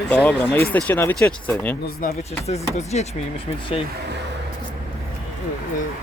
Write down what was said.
Dobra, no jesteście na wycieczce, nie? No na wycieczce to z dziećmi. Myśmy dzisiaj.